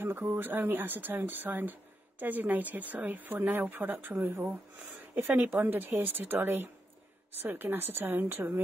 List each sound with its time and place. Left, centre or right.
0.0 s speech: right